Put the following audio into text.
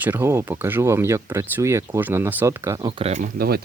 Чергово покажу вам, як працює кожна насадка окремо. Давайте.